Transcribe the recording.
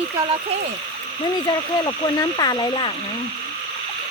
จระเข้ ไม่มีจระเข้หรอกกลัวน้ำป่าไหลหลากนะ